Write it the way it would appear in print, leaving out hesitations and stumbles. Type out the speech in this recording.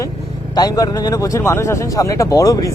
Time কাটানোর জন্য প্রচুর মানুষ আসেন। সামনে একটা বড় ব্রিজ।